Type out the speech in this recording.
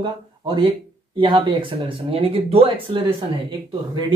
और एक यहाँ पे एक्सेलरेशन, यानी कि दो एक्सेलरेशन है, एक तो रेडियल।